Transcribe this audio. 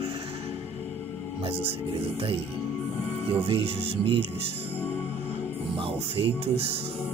Mas o segredo tá aí. Eu vejo os milhos mal feitos.